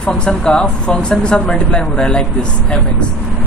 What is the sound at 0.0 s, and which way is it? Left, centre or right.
Speech, centre.